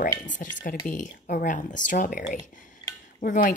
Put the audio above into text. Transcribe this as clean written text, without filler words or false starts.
Grains that it's going to be around the strawberry. We're going